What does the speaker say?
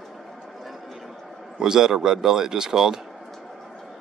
And eat them. Was that a red belly it just called?